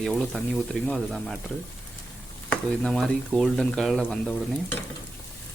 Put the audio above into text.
எவ்வளோ தண்ணி ஊற்றுறீங்களோ அதுதான் மேட்ரு. ஸோ இந்த மாதிரி கோல்டன் கலரில் வந்த உடனே.